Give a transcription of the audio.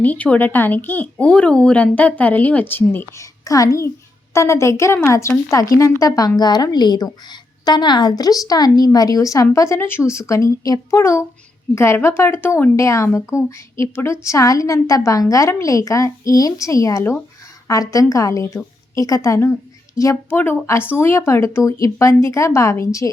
చూడటానికి ఊరు ఊరంతా తరలి వచ్చింది. కానీ తన దగ్గర మాత్రం తగినంత బంగారం లేదు. తన అదృష్టాన్ని మరియు సంపదను చూసుకొని ఎప్పుడూ గర్వపడుతూ ఉండే ఆమెకు ఇప్పుడు చాలినంత బంగారం లేక ఏం చెయ్యాలో అర్థం కాలేదు. ఇక తను ఎప్పుడు అసూయపడుతూ ఇబ్బందిగా భావించే.